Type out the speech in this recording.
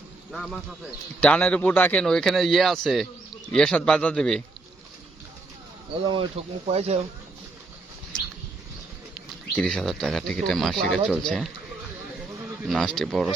না, মাছ আছে। টানের উপর রাখেন, ওইখানে ইয়ে আছে, ইয়ের সাথে বাধা দেবে। 30,000 টাকা টিকিটে মাছ শিকার চলছে। মাছটি বড়।